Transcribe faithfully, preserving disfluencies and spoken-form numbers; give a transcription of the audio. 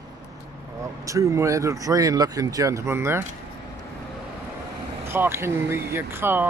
Well, two Mediterranean looking gentlemen there, parking the car.